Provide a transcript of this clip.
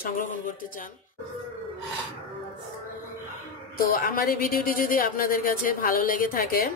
সংরক্ষণ করতে চান। তো আমার এই ভিডিওটি যদি আপনাদের কাছে ভালো লেগে থাকে।